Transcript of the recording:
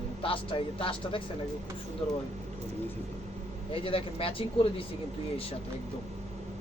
তাসটা, এই যে তাসটা দেখছেন, একদম খুব সুন্দরভাবে। এই যে দেখেন, ম্যাচিং করে দিছি কিন্তু এর সাথে একদম।